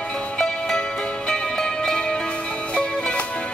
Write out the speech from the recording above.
(no speech)